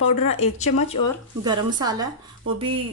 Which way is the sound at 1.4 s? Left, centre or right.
Centre.